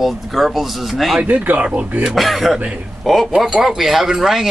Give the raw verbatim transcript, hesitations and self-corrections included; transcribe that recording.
Goebbels' name. I did garble Goebbels' name. Oh, what, what? We haven't rang.